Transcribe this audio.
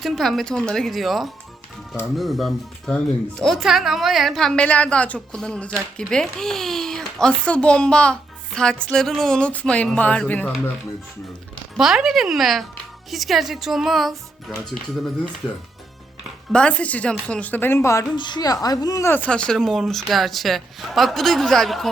Bütün pembe tonlara gidiyor. Pembe mi? Ben ten rengi. O ten ama yani pembeler daha çok kullanılacak gibi. Asıl bomba. Saçlarını unutmayın Ben saçlarını Barbie'nin. pembe yapmayı düşünüyorum. Barbie'nin mi? Hiç gerçekçi olmaz. Gerçekçi demediniz ki. Ben seçeceğim sonuçta. Benim Barbie'm şu ya. Ay bunun da saçları mormuş gerçi. Bak bu da güzel bir